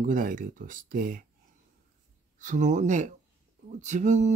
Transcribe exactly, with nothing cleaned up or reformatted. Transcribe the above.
ぐらいいるとして、そのね、自分。